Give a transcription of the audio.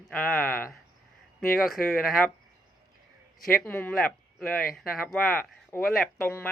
นี่ก็คือนะครับ เช็คมุม lap เลยนะครับว่า overlap ตรงไหม